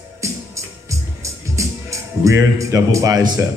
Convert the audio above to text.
Rear double bicep.